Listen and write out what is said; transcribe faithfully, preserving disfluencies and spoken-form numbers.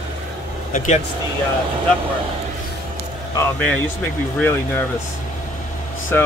against the, uh, the ductwork. Oh man, it used to make me really nervous. So.